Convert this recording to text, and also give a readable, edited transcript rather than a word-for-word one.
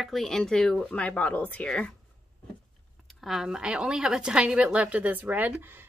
Directly into my bottles here. I only have a tiny bit left of this red.